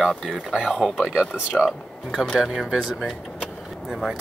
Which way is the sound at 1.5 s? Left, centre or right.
Left.